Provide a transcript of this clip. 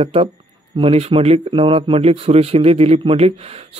Jagtap, Manish Mandlik, Navnath Mandlik, Suresh Shinde, Dilip Mandlik.